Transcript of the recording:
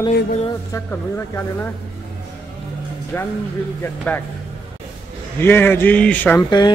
एक बार चेक कर लूँ जरा क्या लेना है, then will get back. ये है जी शैम्पेन।